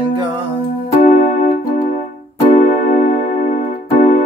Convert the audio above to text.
And gone.